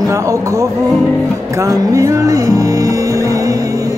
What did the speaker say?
Na wokovu kamili.